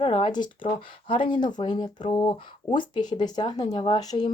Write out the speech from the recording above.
Радість, про гарні новини, про успіх і досягнення вашої.